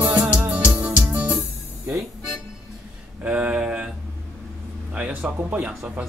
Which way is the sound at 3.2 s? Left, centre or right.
Centre.